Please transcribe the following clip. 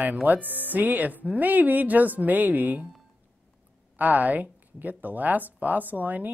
Let's see if maybe, just maybe, I can get the last fossil I need.